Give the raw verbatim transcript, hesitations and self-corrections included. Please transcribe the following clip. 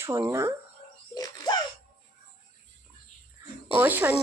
সোনা, ও সোনা।